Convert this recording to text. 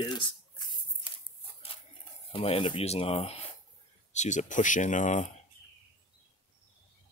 Is I might end up using just use a push-in.